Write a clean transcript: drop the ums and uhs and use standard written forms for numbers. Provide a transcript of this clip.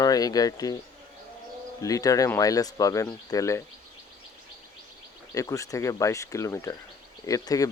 এই গাড়িটি লিটারে মাইলেজ পাবেন তেলে 21 থেকে 22 কিলোমিটার। এর থেকে।